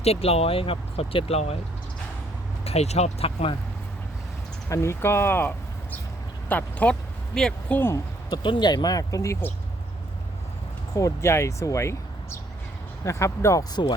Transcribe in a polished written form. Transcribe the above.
700ครับขอ700ใครชอบทักมา อันนี้ก็ ตัดทดเรียกพุ่มแต่ต้นใหญ่มากต้นที่6โคตรใหญ่สวย นะครับ ดอกสวย